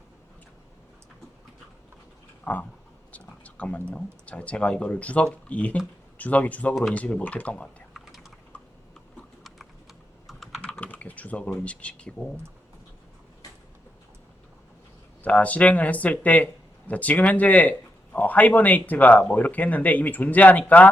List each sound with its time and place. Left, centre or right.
2.4 s a sound: centre
3.1 s speech: centre
7.9 s typing: centre
10.2 s computer keyboard: centre
10.6 s speech: centre
15.2 s speech: centre